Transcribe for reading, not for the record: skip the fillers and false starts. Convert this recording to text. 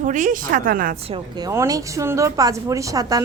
ভরি 7 আনা আছে। ওকে, অনেক সুন্দর 5 ভরি 7 আনা।